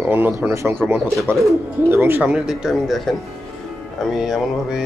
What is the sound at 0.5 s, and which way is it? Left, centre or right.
Speech, right.